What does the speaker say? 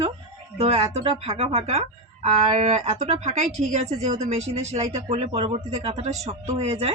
তো এতটা ফাঁকা ফাঁকা, আর এতটা ফাঁকাই ঠিক আছে, যেহেতু মেশিনে সেলাইটা করলে পরবর্তীতে কাঁথাটা শক্ত হয়ে যায়।